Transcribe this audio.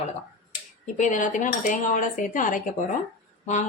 அவ்வளோதான். இப்போ இது எல்லாத்தையுமே நம்ம தேங்காவோட சேர்த்து அரைக்க போகிறோம். வாங்க.